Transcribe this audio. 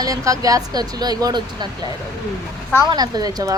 ఇంకా గ్యాస్ ఖర్చులు అవి కూడా వచ్చినట్లే. ఈరోజు సామాన్ ఎంత తెచ్చావా?